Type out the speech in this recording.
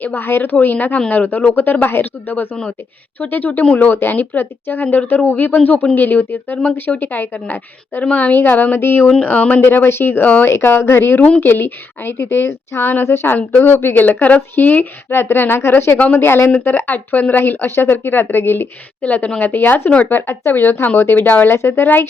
बाहेर थोडी ना थांबणार होतं. लोकं तर बाहेरसुद्धा बसून होते, छोटे छोटे मुलं होते आणि प्रतीकच्या खांद्यावर तर ओवी पण झोपून गेली होती. तर मग शेवटी काय करणार? तर मग आम्ही गावामध्ये येऊन मंदिरापाशी एका घरी रूम केली आणि तिथे छान असं शांत झोपी गेलं. खरंच ही रात्र ना खरंच शेगावमध्ये आल्यानंतर आठवण राहील अशासारखी रात्र गेली. चला तर मग आता याच नोटवर आजचा व्हिडिओ थांबवते. व्हिडिओ आवडला असेल तर लाईक.